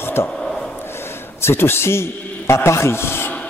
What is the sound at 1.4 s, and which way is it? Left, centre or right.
A man's voice, left.